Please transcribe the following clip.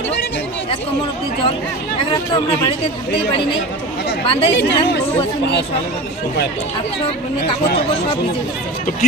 এক কোমর অব্দি জল। এক রাত তো আমরা বাড়িতে থাকতেই পারি নাই, বান্দাই ছিলাম গরু বাছুর নিয়ে সব, আর সব মানে কাপড় চোপড় সব ভিজে গেছে। তো কি?